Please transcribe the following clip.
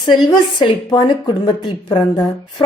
செல்வ செழிப்பான குடும்பத்தில் பிறந்தார்.